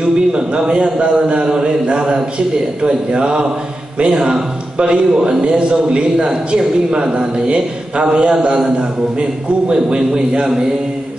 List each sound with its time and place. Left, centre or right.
0.0 s a man's voice: right
4.7 s a man's voice: right
6.1 s a man's voice: right
9.9 s a man's voice: right